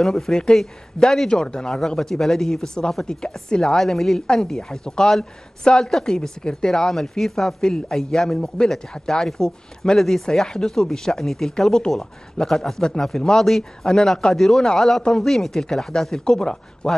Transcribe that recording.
الجنوب إفريقي داني جوردن عن رغبة بلده في استضافة كأس العالم للأندية، حيث قال: سألتقي بسكرتير عام الفيفا في الأيام المقبلة حتى أعرف ما الذي سيحدث بشأن تلك البطولة. لقد أثبتنا في الماضي أننا قادرون على تنظيم تلك الأحداث الكبرى.